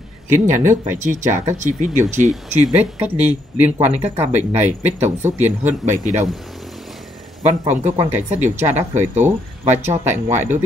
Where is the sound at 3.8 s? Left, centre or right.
Right.